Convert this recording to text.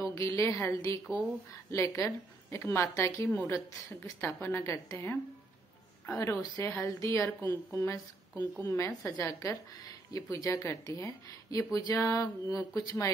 तो गीले हल्दी को लेकर एक माता की मूर्त की स्थापना करते हैं और उसे हल्दी और कुमकुम में सजाकर ये पूजा करती है। ये पूजा कुछ।